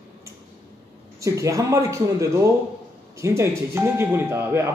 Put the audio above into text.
지금 개 한 마리 키우는데도 굉장히 죄짓는 기분이다. 왜?